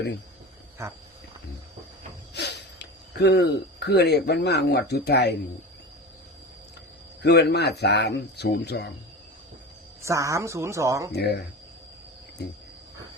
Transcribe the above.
หนึ่ง ครับ คือเลขมันมางวดสุดท้ายนี่ คือมันมา 302 302 เออ